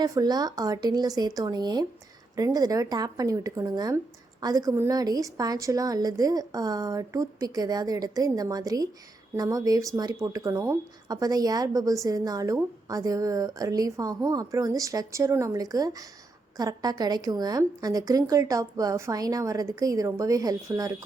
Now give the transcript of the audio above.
ஃபுல்லாக டின்னில் சேர்த்தோனையே 2 தடவை டேப் பண்ணி விட்டுக்கணுங்க. அதுக்கு முன்னாடி ஸ்பேச்சுலா அல்லது டூத் பிக் ஏதாவது எடுத்து இந்த மாதிரி நம்ம வேவ்ஸ் மாதிரி போட்டுக்கணும். அப்போ தான் ஏர் பபிள்ஸ் இருந்தாலும் அது ரிலீஃப் ஆகும். அப்புறம் வந்து ஸ்ட்ரக்சரும் நம்மளுக்கு கரெக்டாக கிடைக்குங்க. அந்த கிரிங்கிள் டாப் ஃபைனாக வர்றதுக்கு இது ரொம்பவே ஹெல்ப்ஃபுல்லாக இருக்கும்.